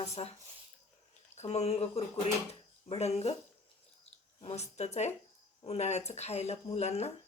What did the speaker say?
असा खमंग कुरकुरीत भडंग मस्तच आहे उन्हाळ्याचं खायला मुलांना.